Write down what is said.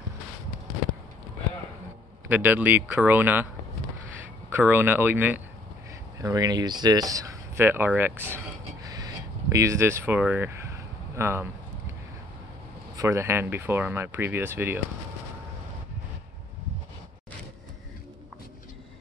The deadly Corona ointment, and we're gonna use this VetRx. We used this for the hand before on my previous video.